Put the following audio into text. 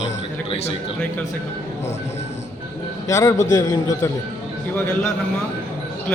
Tricycle. Cycle. ಯಾರ್ಯಾರು ಬಂದಿದ್ದಾರೆ ನಿಮ್ಮ ಜೊತೆಲಿ? ಇವಾಗೆಲ್ಲ ನಮ್ಮ.